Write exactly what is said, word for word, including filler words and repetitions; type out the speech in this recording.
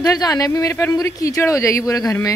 उधर जाना है अभी, मेरे पैर में पूरी कीचड़ हो जाएगी पूरे घर में।